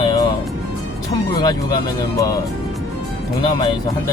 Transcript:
1000불 가지고 가면은 뭐 동남아에서 한 달.